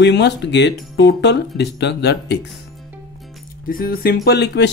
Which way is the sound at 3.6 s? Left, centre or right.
Left.